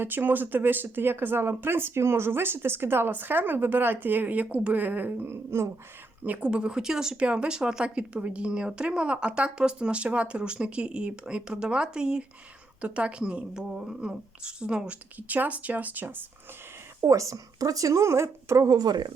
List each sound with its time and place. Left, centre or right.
0.0 s speech: right
6.2 s speech: right
6.5 s a woman's voice: centre
15.3 s speech: right
17.0 s speech: right